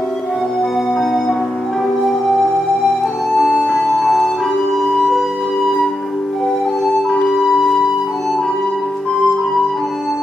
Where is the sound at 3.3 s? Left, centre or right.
Centre.